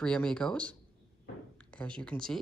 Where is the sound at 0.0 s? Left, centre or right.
Centre.